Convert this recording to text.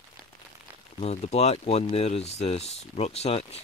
The black one there is this rucksack.